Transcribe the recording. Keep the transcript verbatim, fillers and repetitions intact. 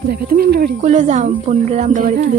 যাবে তুমি আমরা বাড়ি? কুলে যাও বোনরা আমরা বাড়িতে।